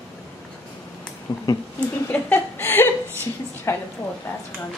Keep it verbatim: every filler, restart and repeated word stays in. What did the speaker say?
She's trying to pull a fast one on.